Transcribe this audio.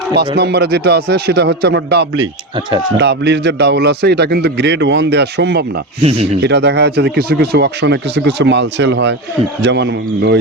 5 নম্বরে যেটা আছে সেটা হচ্ছে আপনার ডাবলি। আচ্ছা আচ্ছা। ডাবলির যে ডাউল আছে এটা কিন্তু গ্রেড 1 দেওয়া সম্ভব না। এটা দেখা যাচ্ছে যে কিছু কিছু অকশনে কিছু কিছু মাল সেল হয়, যেমন ওই